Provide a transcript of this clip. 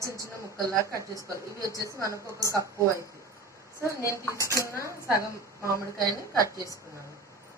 చిన్న చిన్న ముక్కల్లాగా కట్ చేసుకోవాలి. ఇవి వచ్చేసి మనకు ఒక కప్పు అయితే. సో నేను తీసుకున్న సగం మామిడికాయని కట్ చేసుకున్నాను.